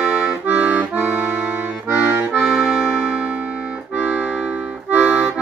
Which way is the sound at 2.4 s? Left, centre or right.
Centre.